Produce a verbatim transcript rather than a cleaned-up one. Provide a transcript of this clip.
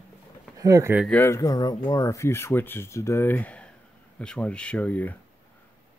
Okay guys, gonna wire a few switches today. I just wanted to show you.